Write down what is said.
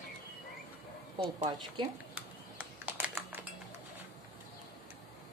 Полпачки.